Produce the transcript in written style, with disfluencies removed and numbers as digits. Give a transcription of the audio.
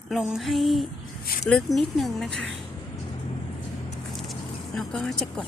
ลงให้ ลึกนิดนึงนะคะ แล้วก็จะกด